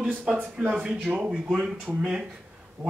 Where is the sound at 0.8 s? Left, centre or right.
Right.